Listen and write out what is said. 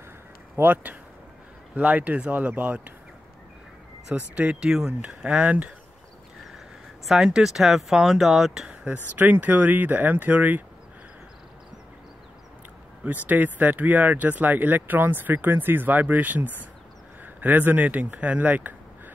What light is all about. So stay tuned. And scientists have found out the string theory, the M theory, which states that we are just like electrons, frequencies, vibrations resonating, and like